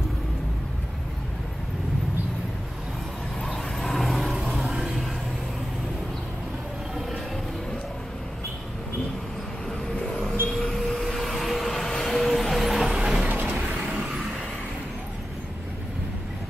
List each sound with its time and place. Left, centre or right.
3.4 s vehicle: centre
4.3 s a sound: centre
10.6 s vehicle: centre
13.3 s vehicle: right